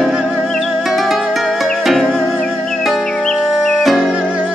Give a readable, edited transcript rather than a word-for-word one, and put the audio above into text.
(no speech)